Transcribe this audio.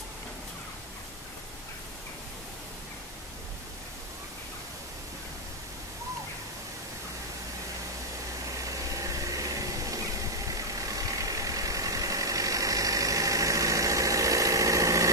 (no speech)